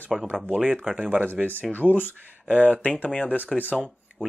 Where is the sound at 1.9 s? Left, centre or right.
Left.